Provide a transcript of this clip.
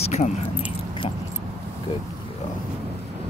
Come, honey, come. Good girl.